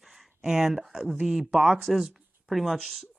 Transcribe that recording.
And the box is pretty much